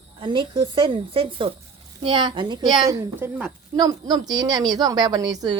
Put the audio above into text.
อันนี้คือเส้นสด เนี่ย อันนี้คือเส้นหมัก นมจีนเนี่ยมีสองแบบวันนี้ซื้อ